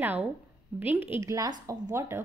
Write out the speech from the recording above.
Lao, bring a glass of water.